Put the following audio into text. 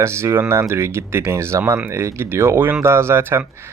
Sizi yönlendiriyor. Git dediğiniz zaman gidiyor. Oyun daha zaten.